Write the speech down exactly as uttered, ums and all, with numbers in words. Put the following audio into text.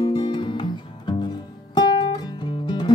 (no speech)